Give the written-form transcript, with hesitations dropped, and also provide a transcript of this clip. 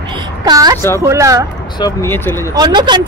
কাঁচ খোলা, সব নিয়ে চলে যেত অন্য।